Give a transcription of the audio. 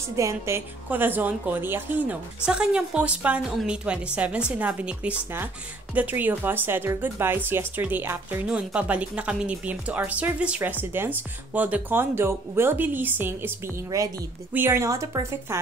Presidente Corazon Cory Aquino. Sa kanyang post pa noong May 27, sinabi ni Kris na, "The three of us said our goodbyes yesterday afternoon. Pabalik na kami ni Bim to our service residence while the condo we'll be leasing is being readied. We are not a perfect family.